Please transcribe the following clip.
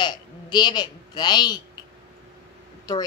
Didn't think 3.